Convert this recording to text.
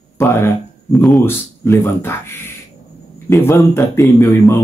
para nos levantar. Levanta-te, meu irmão.